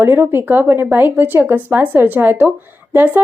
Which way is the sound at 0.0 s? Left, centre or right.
Right.